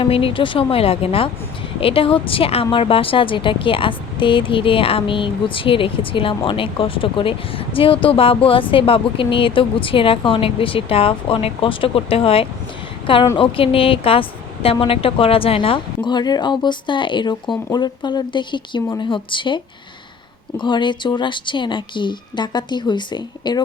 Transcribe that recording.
মিনিটও সময় লাগে না। এটা হচ্ছে আমার বাসা, যেটাকে আস্তে ধীরে আমি গুছিয়ে রেখেছিলাম অনেক কষ্ট করে। যেহেতু বাবু আছে, বাবুকে নিয়ে তো গুছিয়ে রাখা অনেক বেশি টাফ, অনেক কষ্ট করতে হয়, কারণ ওকে নিয়ে কাজ তেমন একটা করা যায় না। ঘরের অবস্থা এরকম উলটপালট দেখে কি মনে হচ্ছে, ঘরে চোর আসছে নাকি ডাকাতি হয়েছে এরকম।